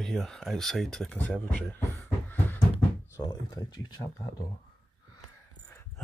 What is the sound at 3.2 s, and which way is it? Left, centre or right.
Speech, left.